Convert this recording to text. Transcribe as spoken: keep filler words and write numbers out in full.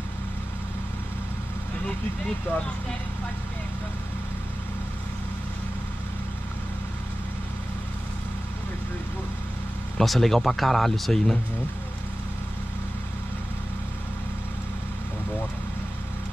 Tem meu kick botado. Nossa, legal pra caralho isso aí, né? Uhum. Vambora.